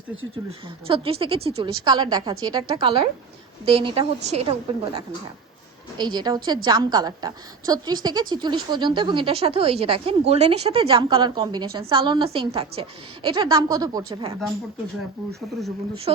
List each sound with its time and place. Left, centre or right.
0.9 s a woman's voice: right
16.1 s a woman's voice: right